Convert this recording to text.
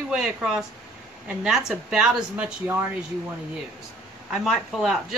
Way across, and that's about as much yarn as you want to use. I might pull out